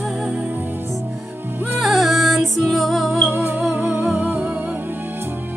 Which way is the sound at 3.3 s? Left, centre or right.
Right.